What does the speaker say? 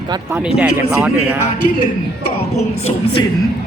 ก็ตอนนี้แดดยังร้อนอยู่นะ ที่1ต่อพงษ์สมศิลป์